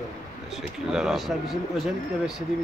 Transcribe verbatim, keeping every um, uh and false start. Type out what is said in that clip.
Teşekkürler abi. Arkadaşlar bizim özellikle beslediğimiz